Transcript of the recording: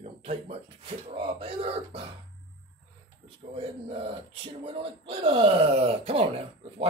It don't take much to kick her off either. Let's go ahead and chit away on the glitter. Come on now. Let's watch.